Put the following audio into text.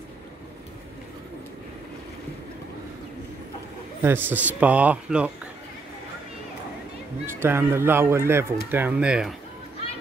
There's the spa, look. It's down the lower level down there.